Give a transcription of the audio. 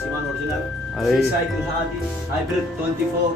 سيمان original. أي. Cycle هادي hybrid 24.